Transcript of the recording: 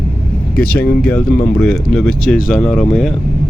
Geçen gün geldim ben buraya nöbetçi eczane aramaya.